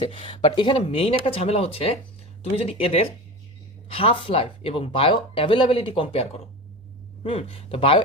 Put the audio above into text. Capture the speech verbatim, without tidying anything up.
But এখানে main একটা ঝামেলা হচ্ছে, তুমি যদি এদের হাফ লাইফ এবং bio availability compare করো, হুম, তো বায়ো।